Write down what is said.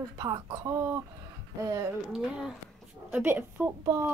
Parkour, yeah, a bit of football.